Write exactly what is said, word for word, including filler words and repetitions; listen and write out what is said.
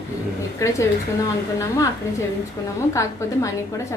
ఇక్కడే చేయించుకుందాం అనుకున్నాము, అక్కడే చేయించుకున్నాము. కాకపోతే మనీ కూడా.